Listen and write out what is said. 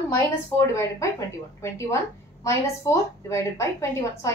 Minus 4 divided by 21. 21 minus 4 divided by 21. So